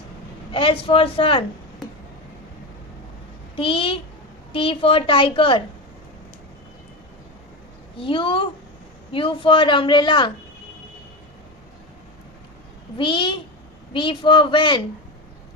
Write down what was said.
S for sun. T, T for tiger. U, U for umbrella. V, V for van.